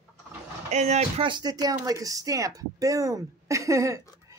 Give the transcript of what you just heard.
And I pressed it down like a stamp. Boom.